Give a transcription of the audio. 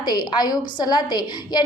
Ayub सलाते.